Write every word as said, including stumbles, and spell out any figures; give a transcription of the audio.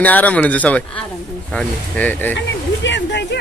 आराम हुनुहुन्छ सबै? अनि ए ए।